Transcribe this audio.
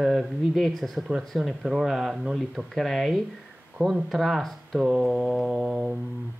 Vividezza e saturazione per ora non li toccherei. Contrasto.